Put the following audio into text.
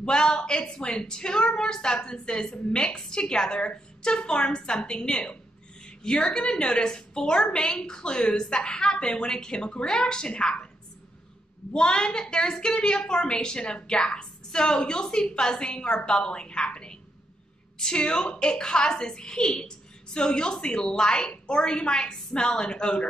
Well, it's when two or more substances mix together to form something new. You're going to notice four main clues that happen when a chemical reaction happens. One, there's going to be a formation of gas. So you'll see fuzzing or bubbling happening. Two, it causes heat, so you'll see light or you might smell an odor.